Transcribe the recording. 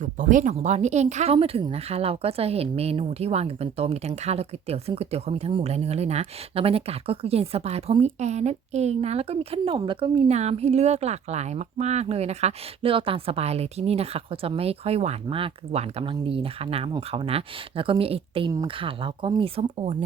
อยู่ประเวศหนองบอนนี่เองค่ะเข้ามาถึงนะคะ เราก็จะเห็นเมนูที่วางอยู่บนโต๊ะมีทั้งข้าวและก๋วยเตี๋ยวซึ่งก๋วยเตี๋ยวเขามีทั้งหมูและเนื้อเลยนะแล้วบรรยากาศก็คือเย็นสบายเพราะมีแอร์นั่นเองนะแล้วก็มีขนมแล้วก็มีน้ำให้เลือกหลากหลายมากๆเลยนะคะ เลือกเอาตามสบายเลยที่นี่นะคะเขาจะไม่ค่อยหวานมากคือหวานกำลังดีนะคะ น้ำของเขานะ แล้วก็มีไอติมค่ะแล้วก็มีส้มโอ